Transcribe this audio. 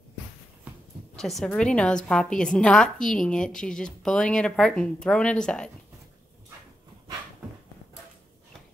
Just so everybody knows, Poppy is not eating it. She's just pulling it apart and throwing it aside.